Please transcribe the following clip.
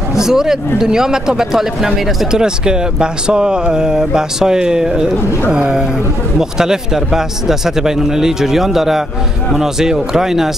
زور دنیا ما تا به طالب نمی‌رسه. اینطور است که بحث های مختلف در سطح بین المللی جریان داره. منازعه اوکراین است.